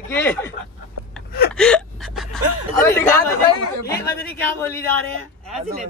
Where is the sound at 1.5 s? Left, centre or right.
Centre.